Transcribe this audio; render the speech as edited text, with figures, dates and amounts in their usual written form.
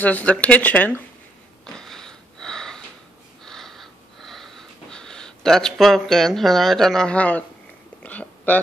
This is the kitchen. That's broken, and I don't know how that.